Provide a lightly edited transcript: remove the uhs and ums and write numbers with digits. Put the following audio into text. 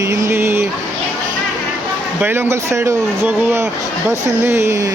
ಇಲ್ಲಿ ಬೈಲಹೊಂಗಲ ಸೈಡು ಹೋಗುವ ಬಸ್ ಇಲ್ಲಿ.